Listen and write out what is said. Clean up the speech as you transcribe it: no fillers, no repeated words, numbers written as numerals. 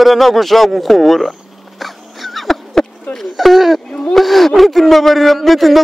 Ntabwo ushaka kukubura. Beti, mbabarira, Beti.